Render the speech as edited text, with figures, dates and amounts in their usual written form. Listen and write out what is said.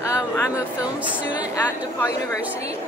I'm a film student at DePauw University.